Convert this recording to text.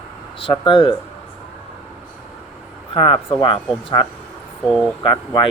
ชัตเตอร์ ภาพสว่างคมชัด โฟกัสไว